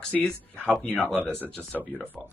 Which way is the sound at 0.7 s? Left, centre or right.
Left.